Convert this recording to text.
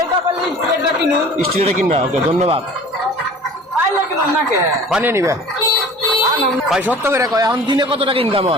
স্টিলেরটা কিনবা, ওকে, ধন্যবাদ। বানিয়ে নিবে ভাই, সত্য করে কয়, এখন দিনে কত টাকা ইনকাম হয়?